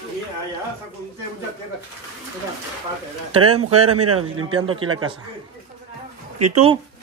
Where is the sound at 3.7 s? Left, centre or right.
Right.